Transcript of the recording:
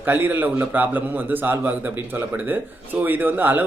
கல்லீரலில் உள்ள ப்ராப்ளமும் வந்து சால்வ் ஆகுது அப்படின்னு சொல்லப்படுது. ஸோ இது வந்து அளவு.